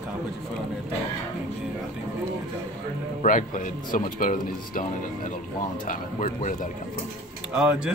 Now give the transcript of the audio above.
Kind of put your foot on their throat, and then I think we did a good job. Bragg played so much better than he's done in a long time. And where did that come from?